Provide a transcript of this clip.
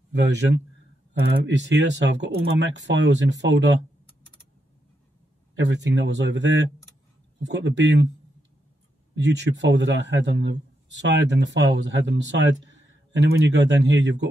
version is here. So I've got all my Mac files in a folder, everything that was over there. I've got the bin, YouTube folder that I had on the side, and the files I had on the side. And then when you go down here, you've got